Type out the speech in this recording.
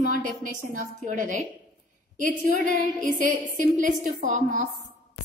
Small definition of theodolite. A theodolite is a simplest form of